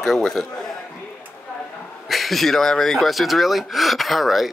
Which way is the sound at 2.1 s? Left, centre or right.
Centre.